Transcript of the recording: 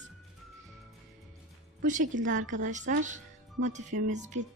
Bu şekilde arkadaşlar motifimiz bitti.